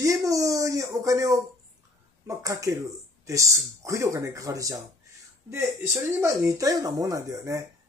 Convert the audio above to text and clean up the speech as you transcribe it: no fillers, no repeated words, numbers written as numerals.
CM にお金を、かけるってすっごいお金かかるじゃん。で、それに似たようなもんなんだよね。